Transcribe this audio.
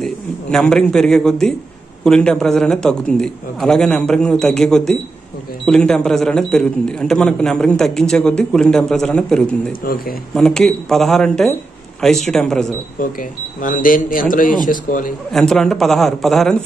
Numbering పెరిగే కొద్దీ cooling temperature అనేది తగ్గుతుంది. అలాగే నెంబరింగ్ తగ్గే కొద్దీ కూలింగ్ టెంపరేచర్ అనేది పెరుగుతుంది. అంటే మనకు నెంబరింగ్ తగ్గించే కొద్దీ కూలింగ్ టెంపరేచర్ అనేది పెరుగుతుంది. మనకి 16 అంటే highest temperature. Okay, మనం దేని ఎంతలో యూజ్ చేసుకోవాలి? ఎంతలో అంటే 16 అంటే.